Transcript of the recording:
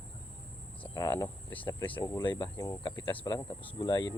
Saka ano, fresh na fresh ang gulay ba, yung kapitas pa lang tapos gulayin.